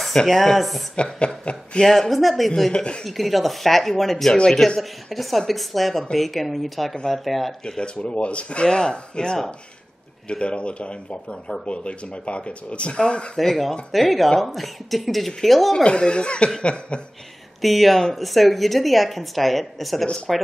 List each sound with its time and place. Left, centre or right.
0.0 s a woman's voice: centre
1.2 s speech: left
1.9 s a woman's voice: centre
2.7 s speech: left
3.1 s a woman's voice: centre
7.6 s speech: centre
13.4 s a woman's voice: centre
15.7 s speech: centre
17.6 s a woman's voice: centre